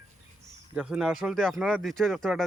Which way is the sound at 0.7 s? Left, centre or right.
Centre.